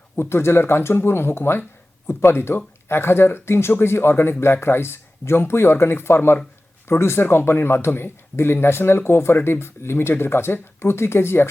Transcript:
উত্তর জেলার কাঞ্চনপুর মহকুমায় উৎপাদিত 1300 KG organic black rice Jampui organic farmer producer কোম্পানির মাধ্যমে দিল্লির ন্যাশনাল কোঅপারেটিভ লিমিটেডের কাছে প্রতি কেজি।